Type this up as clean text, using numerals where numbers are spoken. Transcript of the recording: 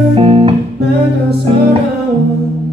내가 살아온.